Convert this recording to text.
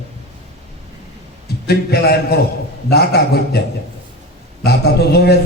તમે પેલા એમ કરો, દાતા ગોત્યા, દાતા તો જોવે.